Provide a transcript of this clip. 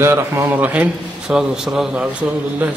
الله الرحمن الرحيم، والصلاة والسلام على رسول الله.